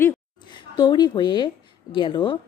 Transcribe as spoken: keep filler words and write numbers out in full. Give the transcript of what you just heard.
তৈরি হয়ে গেল।